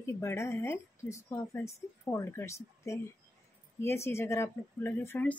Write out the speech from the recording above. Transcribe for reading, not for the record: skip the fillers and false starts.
कि बड़ा है तो इसको आप ऐसे फोल्ड कर सकते हैं। ये चीज़ अगर आप लोग को लगे फ्रेंड्स।